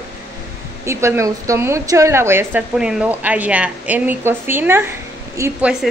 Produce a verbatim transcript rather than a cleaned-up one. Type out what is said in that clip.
Y pues me gustó mucho y la voy a estar poniendo allá en mi cocina. Y pues.